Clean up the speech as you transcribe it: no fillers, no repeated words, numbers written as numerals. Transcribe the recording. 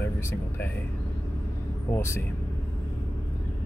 Every single day. We'll see.